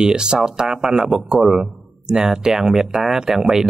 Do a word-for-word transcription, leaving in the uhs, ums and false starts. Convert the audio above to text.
សោតាបណ្ណបុគ្គលណា ទាំងមេត្តាទាំងបិ